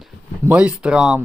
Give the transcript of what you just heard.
Майстрам.